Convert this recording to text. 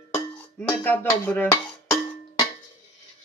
Mega dobre.